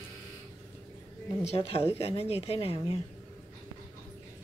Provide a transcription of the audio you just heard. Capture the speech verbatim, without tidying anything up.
Mình sẽ thử coi nó như thế nào nha.